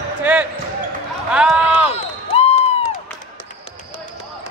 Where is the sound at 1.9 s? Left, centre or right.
Centre.